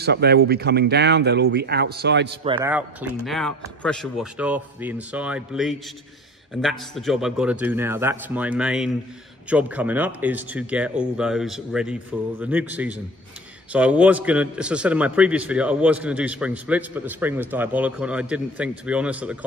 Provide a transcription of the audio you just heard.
Up there will be coming down. They'll all be outside, spread out, cleaned out, pressure washed off, the inside bleached. And that's the job I've got to do now. That's my main job coming up, is to get all those ready for the nuc season. So I was gonna, as I said in my previous video, I was gonna do spring splits, but the spring was diabolical, and I didn't think, to be honest, that the